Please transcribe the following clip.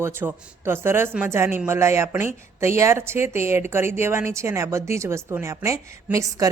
છો. તો સરસ મજાની મલાઈ આપણી તૈયાર છે, તે એડ કરી દેવાની છે અને આ બધી જ વસ્તુને આપણે મિક્સ કરી.